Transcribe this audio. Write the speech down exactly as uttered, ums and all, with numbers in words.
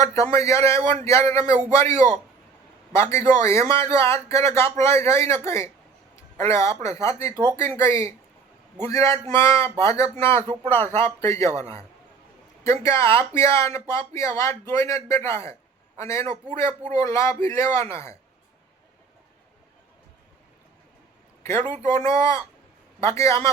સમય જ્યારે આવ્યો ને ત્યારે તમે ઊભા રહ્યો. બાકી જો એમાં જો આખરે ગાફલાઈ થઈ ને કંઈ, એટલે આપણે સાથી ઠોકીને કંઈ ગુજરાતમાં ભાજપના સુપડા સાફ થઈ જવાના છે. કેમ કે આ આપિયા અને પાપિયા વાત જોઈને જ બેઠા છે અને એનો પૂરેપૂરો લાભ ઈ લેવાના છે ખેડૂતોનો. બાકી આમાં.